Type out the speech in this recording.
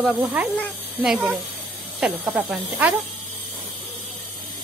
बाबू हाय नहीं बोले। चलो कपड़ा पहनते आ जाओ।